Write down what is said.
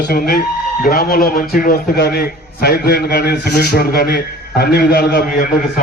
ఉంది. గ్రామంలో మంచి వస్తు కానీ, సైడ్ డ్రైన్ కానీ, సిమెంట్ రోడ్ కానీ అన్ని విధాలుగా మీ అందరికీ.